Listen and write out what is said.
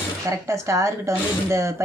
கரெக்டாக ஸ்டார்கிட்ட வந்து இந்த.